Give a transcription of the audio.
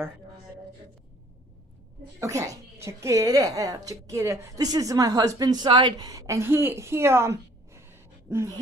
Okay, check it out, check it out. This is my husband's side, and he.